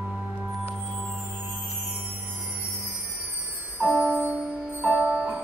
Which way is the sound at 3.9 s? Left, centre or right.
Right.